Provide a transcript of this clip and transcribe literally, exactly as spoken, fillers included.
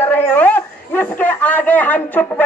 रहे हो, इसके आगे हम चुप।